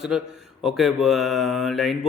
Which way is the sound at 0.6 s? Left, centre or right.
Centre.